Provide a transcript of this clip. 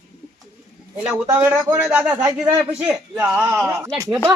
એટલે ઉતાવળ રાખો ને દાદા, થાકી જાય પછી. એટલે હા. એટલે ઢેબા.